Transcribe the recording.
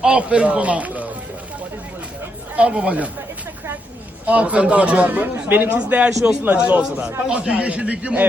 Aferin sana. Al babacığım. Aferin sana. Benimkisi de her şey olsun, acılı olsun abi. Acı, yeşillik, limon.